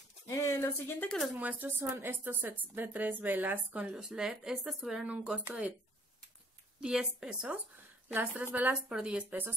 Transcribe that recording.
Lo siguiente que les muestro son estos sets de tres velas con luz LED. Estas tuvieron un costo de 10 pesos. Las tres velas por 10 pesos.